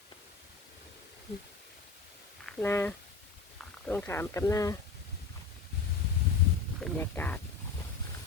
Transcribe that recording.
นา ตรงข้ามกับนา บรรยากาศ